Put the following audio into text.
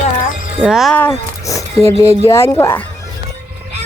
Ah, binibidyohan ko ah.